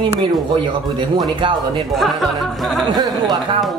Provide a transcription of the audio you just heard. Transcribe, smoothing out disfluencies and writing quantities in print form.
นี่ไม่รู้เขาเกี่ยวกับพื้นแต่หัวนี่ข้าวตอนนี้บอกนะตอนนั้น หัวข้าว